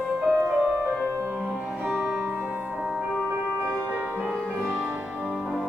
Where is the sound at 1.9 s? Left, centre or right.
Centre.